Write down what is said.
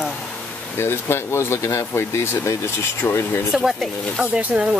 Yeah, this plant was looking halfway decent. They just destroyed here in just a few minutes. Oh, there's another one.